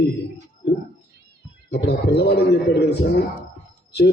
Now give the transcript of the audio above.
అప్పుడు ఆ పిల్లవాడు ఏం చెప్పాడు తెలుసా?